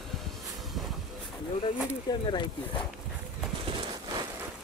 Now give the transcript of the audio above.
एवढा video camera आहे की.